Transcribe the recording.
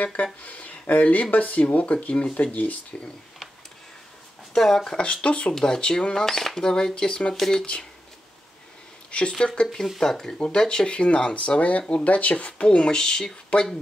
Либо с его какими-то действиями. Так, а что с удачей у нас? Давайте смотреть. Шестерка пентаклей. Удача финансовая, удача в помощи, в поддержке.